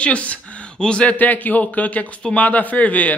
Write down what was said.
O Zetec Rocam, que é acostumado a ferver,